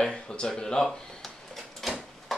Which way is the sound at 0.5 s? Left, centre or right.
Centre.